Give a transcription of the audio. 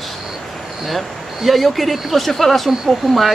Né? E aí eu queria que você falasse um pouco mais.